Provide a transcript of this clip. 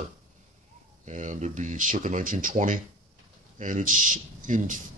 And it'd be circa 1920. And it's in